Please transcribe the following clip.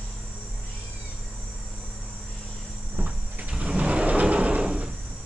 (no speech)